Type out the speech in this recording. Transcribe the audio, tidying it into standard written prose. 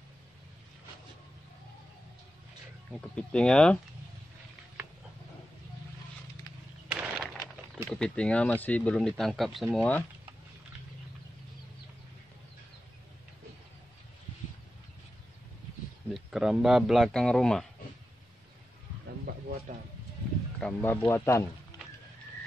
Ini kepitingnya. Itu kepitingnya masih belum ditangkap semua. Di keramba belakang rumah. Keramba buatan. Keramba buatan.